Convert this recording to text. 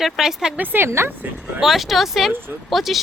এটার প্রাইস থাকবে সেম না? বয়সটাও সেম, 2500।